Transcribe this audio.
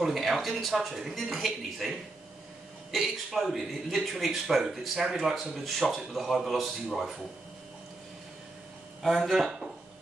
Pulling it out, didn't touch anything, didn't hit anything. It exploded, it literally exploded. It sounded like somebody had shot it with a high velocity rifle. And